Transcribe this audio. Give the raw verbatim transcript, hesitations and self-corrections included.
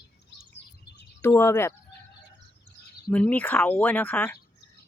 ตัวแบบ เหมือนมีเขาอะนะคะ